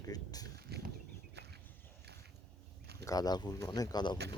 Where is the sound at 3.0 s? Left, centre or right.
Left.